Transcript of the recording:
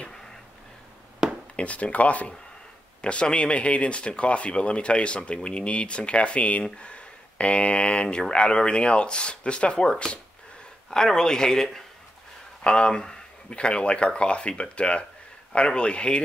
Instant coffee. Now, some of you may hate instant coffee, but let me tell you something. When you need some caffeine and you're out of everything else, this stuff works. I don't really hate it. We kind of like our coffee, but I don't really hate it.